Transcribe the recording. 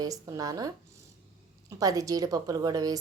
వేసుకున్నాను. 10 జీడిపప్పులు కూడా వేసి.